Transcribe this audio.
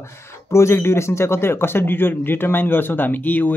Project duration चाहिँ कसरी determine गर्छौँ त हामी?